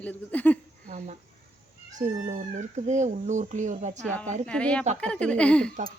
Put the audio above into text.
இருக்குது. ஆமாம், சிறுவலூரில் இருக்குது, உள்ளூருக்குள்ளேயும் ஒரு பச்சையாத்தா இருக்குது, நிறையா பக்கம் இருக்குது. பக்கத்துலேயும் வீட்டுக்கு பக்கத்துலேயும்.